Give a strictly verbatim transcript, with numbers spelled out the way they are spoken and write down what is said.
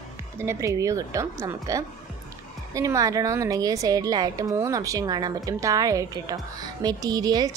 ഇതിന്റെ പ്രിവ്യൂ കിട്ടും നമുക്ക്. ഇതിന് മാറ്റണമെന്നുണ്ടെങ്കിൽ സൈഡിലായിട്ട് മൂന്ന് ഓപ്ഷൻ കാണാൻ പറ്റും താഴെയായിട്ട് കേട്ടോ. മെറ്റീരിയൽ.